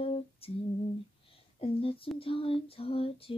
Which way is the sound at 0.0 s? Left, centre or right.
Left.